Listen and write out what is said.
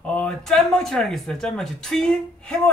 짠망치라는 게 있어요. 짠망치. Twin hammer.